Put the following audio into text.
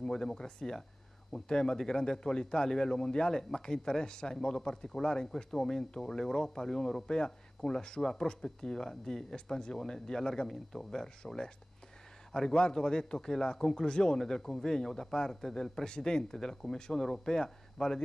E democrazia, un tema di grande attualità a livello mondiale, ma che interessa in modo particolare in questo momento l'Europa, l'Unione Europea, con la sua prospettiva di espansione, di allargamento verso l'Est. A riguardo va detto che la conclusione del convegno da parte del Presidente della Commissione Europea, vale a dire